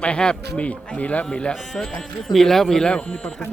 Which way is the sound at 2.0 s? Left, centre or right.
Centre.